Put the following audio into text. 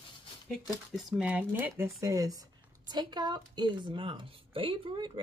Picked up this magnet that says, takeout is my favorite.